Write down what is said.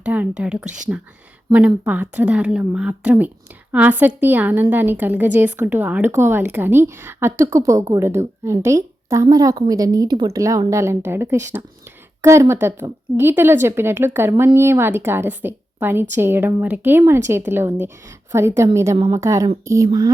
అంటాడు కృష్ణ. మనం పాత్రధారులం మాత్రమే. ఆసక్తి ఆనందాన్ని కలుగజేసుకుంటూ ఆడుకోవాలి కానీ అతుక్కుపోకూడదు. అంటే తామరాకు మీద నీటి బొట్టులా ఉండాలంటాడు కృష్ణ. కర్మతత్వం. గీతలో చెప్పినట్లు కర్మణ్యేవాధికారస్తే, పని చేయడం వరకే మన చేతిలో ఉంది. ఫలితం మీద మమకారం ఏమా.